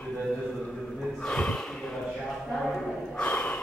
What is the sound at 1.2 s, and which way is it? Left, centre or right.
Snort, centre.